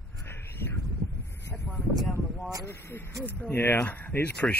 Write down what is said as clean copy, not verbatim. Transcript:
I'd want to be on the water if we could, though. Yeah, he's pretty.